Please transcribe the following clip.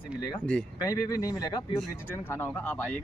से मिलेगा जी, कहीं पे भी नहीं मिलेगा, प्योर वेजिटेरियन खाना होगा, आप आइएगा।